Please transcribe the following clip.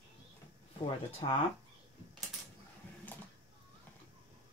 for the top.